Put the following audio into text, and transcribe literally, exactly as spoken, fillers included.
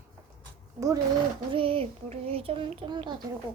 물을 물을 물을 좀 좀 더 들고.